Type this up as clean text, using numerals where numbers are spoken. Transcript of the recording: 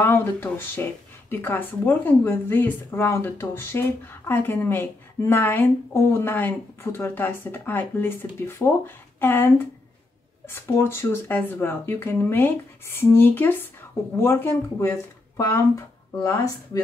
Rounded toe shape, because working with this rounded toe shape, I can make 9 footwear types that I listed before and sport shoes as well. You can make sneakers working with pump last.